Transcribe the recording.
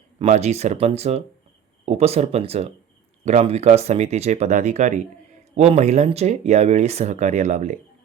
माजी सरपंच, उपसरपंच, ग्रामविकास समितीचे पदाधिकारी व महिलांचे यावेळी सहकार्य लाभले.